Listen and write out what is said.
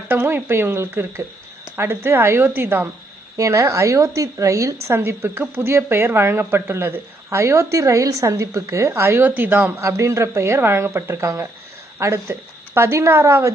பட்டமும் இப்போ இவங்களுக்கு இருக்கு. அடுத்து அயோத்தி தாம் என அயோத்தி ரயில் சந்திப்புக்கு புதிய பெயர் வழங்கப்பட்டுள்ளது. அயோத்தி ரயில் சந்திப்புக்கு அயோத்தி தாம் அப்படின்ற பெயர் வழங்கப்பட்டிருக்காங்க. அடுத்து 16வது.